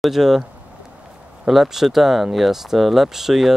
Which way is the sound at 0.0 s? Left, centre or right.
Centre.